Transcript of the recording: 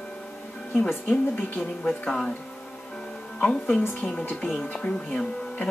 He was in the beginning with God. All things came into being through him, and